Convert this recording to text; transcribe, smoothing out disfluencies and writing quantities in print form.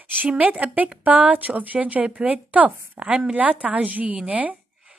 She made a big batch of gingerbread dough. عملت عجينة.